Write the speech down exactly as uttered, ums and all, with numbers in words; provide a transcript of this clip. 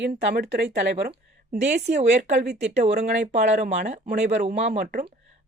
தமிழ்துறை தலைவரும் தேசிய உயர்கல்வி திட்ட ஒருங்கிணைப்பாளருமான முனைவர் உமா மற்றும்.